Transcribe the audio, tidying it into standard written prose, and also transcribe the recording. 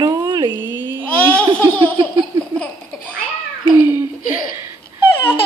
Luli.